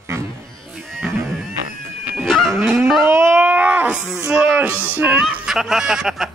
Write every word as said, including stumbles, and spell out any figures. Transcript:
Nossa, gente!